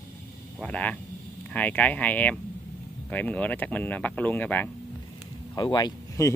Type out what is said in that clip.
Quá đã. Hai cái hai em. Còn em ngựa nó chắc mình bắt luôn các bạn. Khỏi quay.